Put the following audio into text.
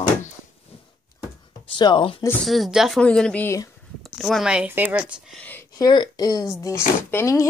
So this is definitely going to be one of my favorites. Here is the spinning.